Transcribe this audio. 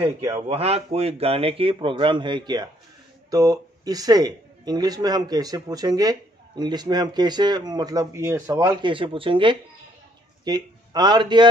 है क्या, वहाँ कोई गाने की प्रोग्राम है क्या? तो इसे इंग्लिश में हम कैसे पूछेंगे, इंग्लिश में हम कैसे, मतलब ये सवाल कैसे पूछेंगे कि are there